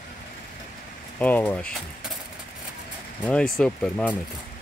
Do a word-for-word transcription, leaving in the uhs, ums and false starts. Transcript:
O właśnie. No i super, mamy to.